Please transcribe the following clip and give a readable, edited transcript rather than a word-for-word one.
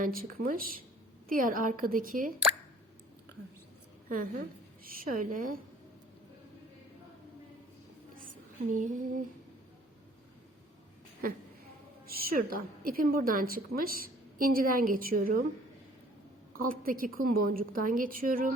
Çıkmış. Diğer arkadaki şöyle bir saniye. Şuradan ipim buradan çıkmış. İnciden geçiyorum. Alttaki kum boncuktan geçiyorum.